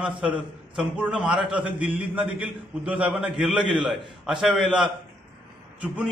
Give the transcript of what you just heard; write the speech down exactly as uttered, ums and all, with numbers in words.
Sir संपूर्ण महाराष्ट्र असेल, दिल्लीतना देखील उद्धव साहेबांना घेरलं गेलेलं आहे. अशा वेळेला चिपळूण.